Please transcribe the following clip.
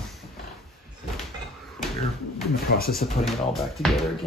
We're in the process of putting it all back together again.